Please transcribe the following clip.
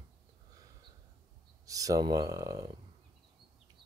Some.